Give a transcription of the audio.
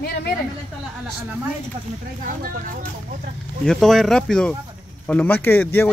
Mire, mire. A la madre para que me traiga agua con otra. Y esto va a ir rápido. Cuando más que Diego.